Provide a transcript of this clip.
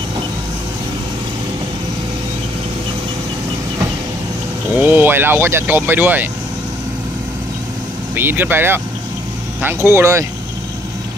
โอ้ยเราก็จะจมไปด้วย ปีนขึ้นไปแล้ว ทั้งคู่เลย